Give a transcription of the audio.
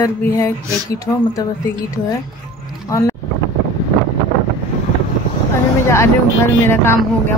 भी है एक ही ठो, मतलब बस एक ही ठो है। ऑनलाइन अभी मैं जा रही हूँ घर, मेरा काम हो गया।